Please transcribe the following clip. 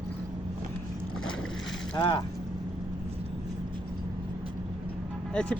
Esi.